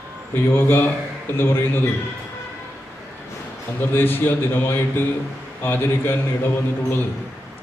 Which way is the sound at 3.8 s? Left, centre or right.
Left.